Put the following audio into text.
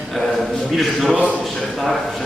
Більш доросліших, так, вже.